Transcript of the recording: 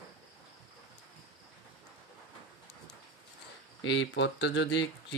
এই পদটা যদি